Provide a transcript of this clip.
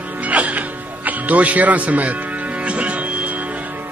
دو شعراں سمیت۔